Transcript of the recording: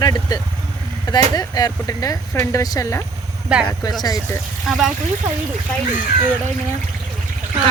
അടുത്ത്, അതായത് എയർപോർട്ടിന്റെ front വശമല്ല, back വശമായിട്ട്. ആ, ബാക്ക് സൈഡ് ഇവിടെ ഇങ്ങനെ.